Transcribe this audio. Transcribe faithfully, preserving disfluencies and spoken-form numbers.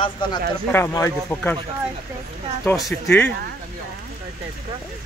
Kamo, ajde, pokaži. To si ti. To je tetka.